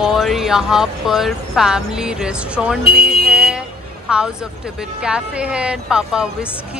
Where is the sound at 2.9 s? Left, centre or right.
Right.